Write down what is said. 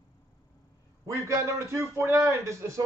We've got number 249,